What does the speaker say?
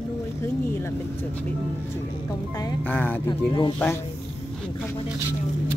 Nuôi, thứ nhì là mình chuẩn bị mình chuyển công tác. À, thì chuyển công tác. Mình không có đem theo được.